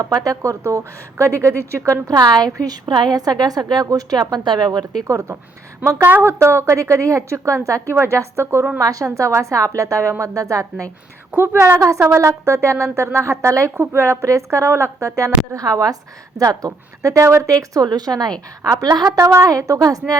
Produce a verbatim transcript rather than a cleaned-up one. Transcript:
चपात्या करतो, कधी कधी chicken fry, fish fry ह्या सगळ्या सगळ्या गोष्टी आपण तव्यावरती करतो. मग काय होतं, कधी कधी ह्या चिकनचा किंवा जास्त करून माशांचा वास हा आपल्या तव्यामधनं जात नाही. खूप वेळा घासावं लागतं, त्यानंतर ना हातालाही खूप वेळा प्रेस करावं लागतं, त्यानंतर हा वास जातो. तर त्यावरती एक सोल्युशन आहे. आपला हा तवा आहे तो घासण्या.